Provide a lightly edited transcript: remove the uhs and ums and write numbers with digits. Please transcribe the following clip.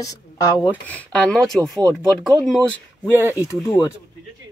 Are what? Are not your fault, but God knows where it will do what.